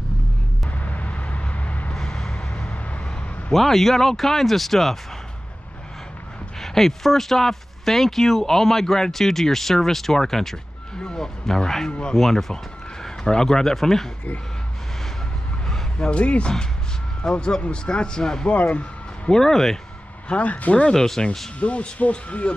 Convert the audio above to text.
Wow, you got all kinds of stuff. Hey, first off, thank you. All my gratitude to your service to our country. You're welcome. All right. You're welcome. Wonderful. All right, I'll grab that from you. Okay. Now these, I was up in Wisconsin, I bought them. What are they? Huh? What are those things? Those were supposed to be a